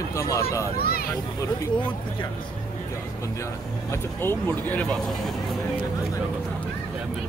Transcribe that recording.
ماردا آ رہیا اوہ۔ اوہ تے بندیاں۔ اچھا، اوہ مڑ گئے نیں واپس کہ مینوں نہیں چاہیدا وا ایہہ میرے۔